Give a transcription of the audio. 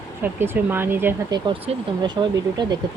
সব কিছু মা নিজের হাতে করছে। তো তোমরা সবাই ভিডিওটা দেখতে থাকো।